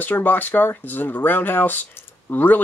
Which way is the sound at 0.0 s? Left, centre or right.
Left.